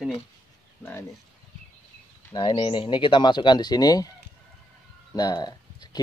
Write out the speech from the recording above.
Ini. Nah, ini. Nah, ini kita masukkan di sini. Nah,